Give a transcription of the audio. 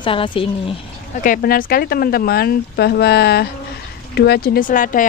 Instalasi ini. Oke, benar sekali teman-teman bahwa dua jenis lada.